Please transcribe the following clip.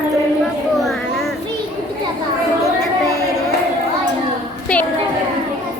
തുമ്പപ്പൂവാണ്. ഇതിന്റെ പേര്.